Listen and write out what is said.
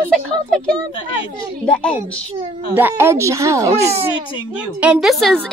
Is it called again? The Edge. The Edge. The Edge House. Who is hitting you? And this is